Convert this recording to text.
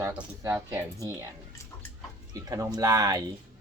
สาวกับผู้สาวแขวเหียน กินขนมลาย